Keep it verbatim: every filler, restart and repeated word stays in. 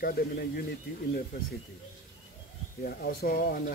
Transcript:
The meaning Unity University. Yeah, also on.